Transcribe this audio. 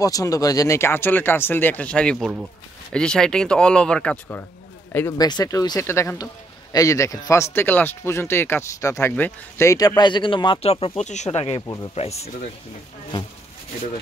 পছন্দ করে যে নাকি আঁচলে টার্সেল দিয়ে একটা শাড়ি পরবো। এই যে শাড়িটা কিন্তু অল ওভার কাজ করা। এই যে ব্যাক সাইডটা ওই সাইডটা দেখান তো, এই যে দেখেন ফার্স্ট থেকে লাস্ট পর্যন্ত এই কাজটা থাকবে। তো এইটার প্রাইসে কিন্তু মাত্র আপনার 2500 টাকায় পড়বে প্রাইস। হ্যাঁ।